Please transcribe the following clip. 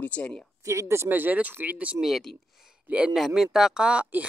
موريتانيا في عدة مجالات وفي عدة ميادين، لأنه منطقة.